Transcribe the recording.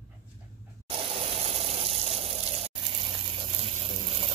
(no speech)